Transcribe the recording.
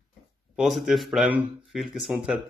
Positiv bleiben, viel Gesundheit.